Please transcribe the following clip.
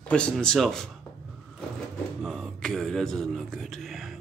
Pissing itself. Okay, that doesn't look good.